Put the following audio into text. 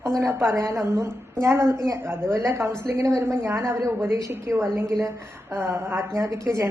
അങ്ങനെ പറയാനൊന്നും ഞാൻ അതുമല്ല, കൗൺസിലിങ്ങിന് വരുമ്പോൾ ഞാൻ അവരെ ഉപദേശിക്കുകയോ അല്ലെങ്കിൽ ആജ്ഞാപിക്കുകയോ ചെയ്യണം.